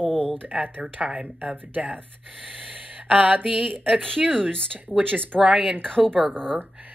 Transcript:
Old at their time of death. The accused, which is Bryan Kohberger,